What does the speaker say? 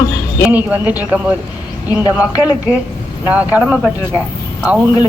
இன்னைக்கு வந்துட்டு இருக்கும்போது இந்த மக்களுக்கு நான் கடமைப்பட்டிருக்கேன். அவங்களுக்கு.